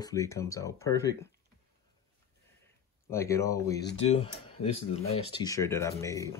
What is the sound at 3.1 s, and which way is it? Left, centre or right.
Speech, centre.